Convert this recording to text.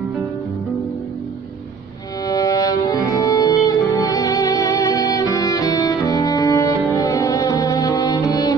(no speech)